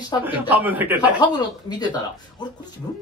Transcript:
したっけみたいな。ハムだけで。ハムの見てたら、あれ、この人文